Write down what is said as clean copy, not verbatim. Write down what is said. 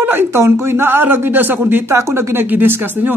Wala in taon ko, naa ra gyud sa akong data, ako na ginag-discuss ninyo.